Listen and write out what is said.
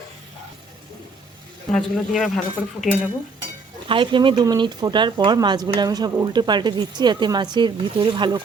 মাছগুলো দিয়ে এবার ভালো করে ফুটিয়ে নেব। হাই ফ্লেমে 2 মিনিট ফোটার পর মাছগুলো আমি সব উল্টে পাল্টে দিচ্ছি, যাতে মাছের ভিতরে ভালো।